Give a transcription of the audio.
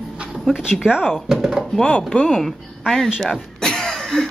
Look at you go. Whoa, boom. Iron Chef.